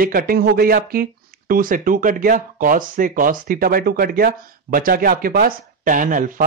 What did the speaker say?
ये कटिंग हो गई आपकी, 2 से 2 कट गया, कॉस से cos theta by 2 cut गया, बचा क्या आपके पास? Tan alpha.